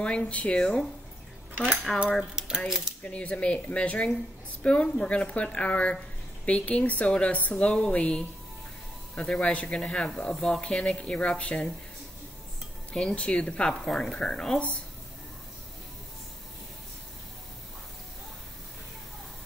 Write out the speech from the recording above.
Going to put our, I'm going to use a measuring spoon. We're going to put our baking soda slowly, otherwise you're going to have a volcanic eruption, into the popcorn kernels.